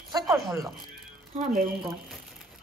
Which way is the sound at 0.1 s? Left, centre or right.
Centre.